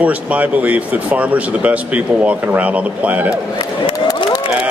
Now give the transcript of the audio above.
My belief that farmers are the best people walking around on the planet.